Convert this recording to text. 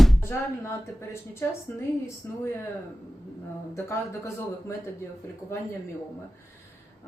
На жаль, на теперішній час не існує доказових методів лікування міоми.